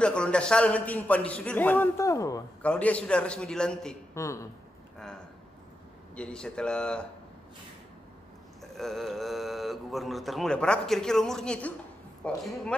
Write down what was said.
Kalau tidak salah nanti Pandi Sudirman. Memang tahu. Kalau dia sudah resmi dilantik. Nah, jadi setelah gubernur termuda, berapa kira-kira umurnya itu, Pak Sudirman?